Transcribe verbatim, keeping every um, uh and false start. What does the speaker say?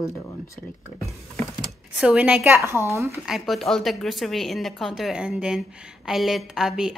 Doon sa likod. So when I got home, I put all the grocery in the counter and then I let Abby.